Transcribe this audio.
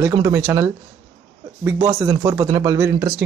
Welcome to my channel. Bigg Boss season 4 பற்றின பல்வேறு interesting.